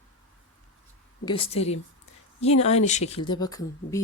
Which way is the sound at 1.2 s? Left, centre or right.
Centre.